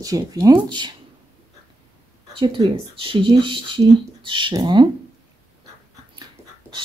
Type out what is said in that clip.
9. Gdzie tu jest 33,